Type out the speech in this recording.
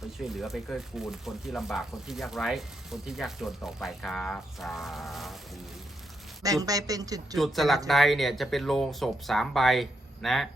ไปช่วยเหลือไปเกื้อกูลคนที่ลำบากคนที่ยากไร้ คนที่ยากจนต่อไปครับ สาธุ แบ่งไปเป็นจุดๆ จุดสลักใดเนี่ยจะเป็นโลงศพ3ใบนะ